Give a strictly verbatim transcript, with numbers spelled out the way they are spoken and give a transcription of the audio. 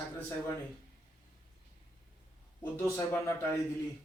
ठाकरे साहेबांनी उद्धव साहेबांना टाळी दिली.